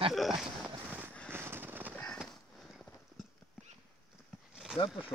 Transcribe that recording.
Да, пошел.